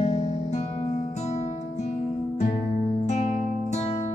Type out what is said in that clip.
(no speech)